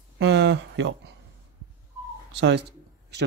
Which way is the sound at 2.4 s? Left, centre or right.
Right.